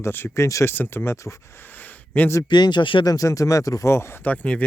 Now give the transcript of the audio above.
Czyli 5-6 cm. Między 5 a 7 cm, o, tak mniej więcej.